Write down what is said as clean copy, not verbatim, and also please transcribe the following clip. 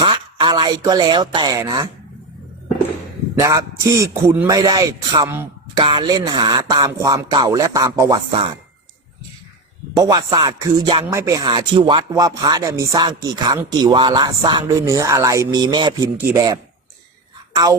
ระอะไรก็แล้วแต่ นะครับ ที่คุณไม่ได้ทำการเล่นหาตามความเก่าและตามประวัติศาสตร์ ประวัติศาสตร์คือยังไม่ไปหาที่วัดว่าพระเนี่ยมีสร้างกี่ครั้งกี่วาระสร้างด้วยเนื้ออะไรมีแม่พิมพ์กี่แบบ เอา